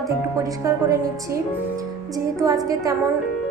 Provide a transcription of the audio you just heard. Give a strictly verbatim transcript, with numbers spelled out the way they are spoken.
একটু পরিষ্কার করে নিচ্ছি, যেহেতু আজকে তেমন।